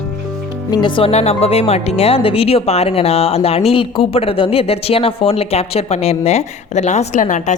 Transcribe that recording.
நீங்கள் சொன்னால் நம்பவே மாட்டீங்க. அந்த வீடியோ பாருங்கள். நான் அந்த அணில் கூப்பிடுறது வந்து எதர்ச்சியாக நான் ஃபோனில் கேப்சர் பண்ணியிருந்தேன். அதை லாஸ்ட்டில் நான் அட்டாச்.